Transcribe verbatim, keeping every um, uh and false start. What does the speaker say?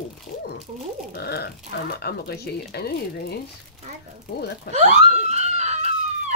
Ooh. Ooh. Ah, I'm, I'm not going to show you any of these. Oh, they're quite good.